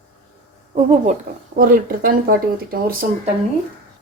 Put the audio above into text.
உப்பு போட்டுக்கலாம். 1 லிட்டர் தண்ணி பாட்டி ஊற்றிட்டேன். ஒரு சொம்பு தண்ணி.